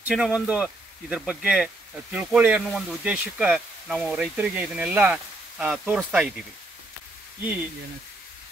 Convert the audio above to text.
ಹೆಚ್ಚಿನ ಒಂದು ಇದ್ರ ಬಗ್ಗೆ ತಿಳ್ಕೊಳ್ಳಿ ಅನ್ನೋ ಒಂದು ಉದ್ದೇಶಕ್ಕೆ ನಾವು ರೈತರಿಗೆ ಇದನ್ನೆಲ್ಲ ತೋರಿಸ್ತಾ ಇದ್ದೀವಿ. ಈ.